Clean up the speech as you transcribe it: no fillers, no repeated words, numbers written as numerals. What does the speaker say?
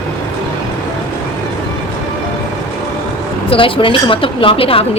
So guys చూడండి, ఇప్పుడు మొత్తం లోపలైతే ఆఫ్ ఉంది.